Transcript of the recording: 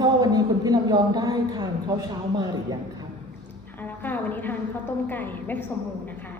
ว่าวันนี้คุณพี่ลำยองได้ทานข้าวเช้ามาหรือยังครับ ทานแล้วค่ะวันนี้ทานข้าวต้มไก่ไม่ผสมหมูนะคะ